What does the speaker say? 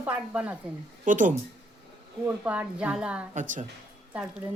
পাট বানাতেন। প্রথম। কোর পাট, জ্বালা। আচ্ছা। তারপরে।